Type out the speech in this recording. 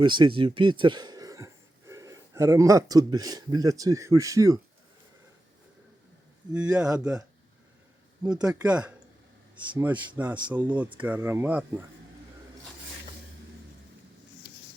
Висить Юпітер. Аромат тут біля цих кущів. І ягода, ну, така смачна, солодка, ароматна.